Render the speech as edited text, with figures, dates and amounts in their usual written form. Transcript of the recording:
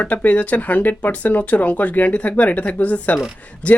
পেয়ে যাচ্ছেন 100% হচ্ছে রংকশ গ্যারান্টি থাকবে। আর এটা থাকবে হচ্ছে স্যালোয়ার। যে।